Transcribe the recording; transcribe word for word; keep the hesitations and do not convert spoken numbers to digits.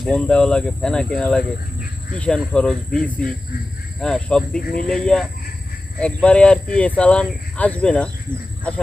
বন দেওয়া লাগে, ফেনা কেনা লাগে, কিষান খরচ, বিসি, হ্যাঁ, সব দিক মিলাইয়া একবারে আর কি এ চালান আসবে না আশা।